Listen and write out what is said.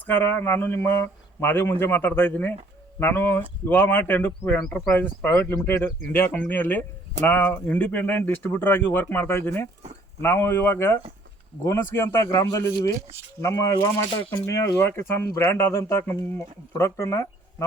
ನಮಸ್ಕಾರ, ನಾನು ನಿಮ್ಮ ಮಾದೇವ್ ಮುಂಜೆ ಮಾತಾಡ್ತಾ ಇದ್ದೀನಿ. ನಾನು ಯುವ mart enterprises private limited India ಕಂಪ್ನಿಯಲ್ಲಿ ನಾ ಇಂಡಿಪೆಂಡೆಂಟ್ ಡಿಸ್ಟ್ರಿಬ್ಯೂಟರ್ ಆಗಿ ವರ್ಕ್ ಮಾಡ್ತಾ ಇದ್ದೀನಿ. ನಾವು ಇವಾಗ ಗೋನಸ್ಗಿ ಅಂತ ಗ್ರಾಮದಲ್ಲಿದ್ದೀವಿ. ನಮ್ಮ ಯುವ ಮಾರ್ಟ್ ಕಂಪ್ನಿಯ ಯುವ ಕಿಸಾನ್ ಬ್ರ್ಯಾಂಡ್ ಆದಂಥ ಪ್ರಾಡಕ್ಟನ್ನು.